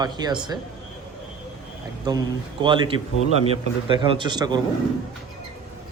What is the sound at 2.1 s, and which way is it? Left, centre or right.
Speech, centre.